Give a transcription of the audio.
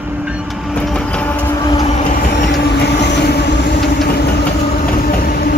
(no speech)